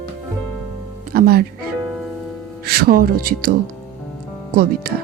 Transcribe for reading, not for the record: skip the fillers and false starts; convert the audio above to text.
আমার স্বরচিত কবিতা।